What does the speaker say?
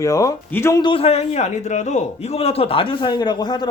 이 정도 사양이 아니더라도 이거보다 더 낮은 사양이라고 하더라도.